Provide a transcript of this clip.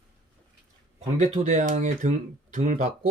광개토대왕의 등을 받고.